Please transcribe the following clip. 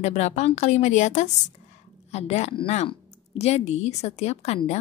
Ada berapa angka 5 di atas? Ada 6. Jadi, setiap kandang